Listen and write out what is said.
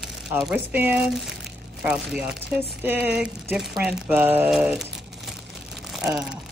Wristbands, proud to be autistic, different, but